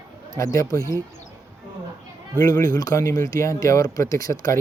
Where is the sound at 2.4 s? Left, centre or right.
Left.